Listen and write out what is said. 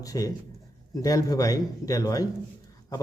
হচ্ছে del V by del Y. আবার।